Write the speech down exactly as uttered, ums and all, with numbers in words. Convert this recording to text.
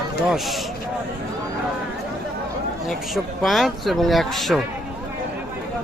দশ, একশো পাঁচ এবং একশো।